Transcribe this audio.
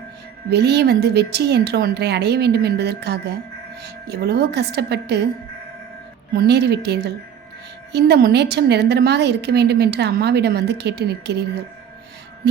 வெளியே வந்து வெற்றி என்ற ஒன்றை அடைய வேண்டும் என்பதற்காக எவ்வளவோ கஷ்டப்பட்டு முன்னேறிவிட்டீர்கள். இந்த முன்னேற்றம் நிரந்தரமாக இருக்க வேண்டும் என்று அம்மாவிடம் வந்து கேட்டு நிற்கிறீர்கள்.